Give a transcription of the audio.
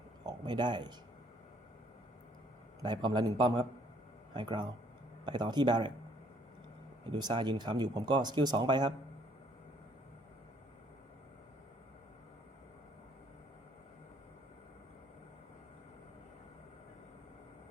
ออกไม่ได้ ได้ป้อมแล้วหนึ่งป้อมครับ high ground ไปต่อที่ barrack เมดูซ่ายืนค้ำอยู่ผมก็ skill 2ไปครับ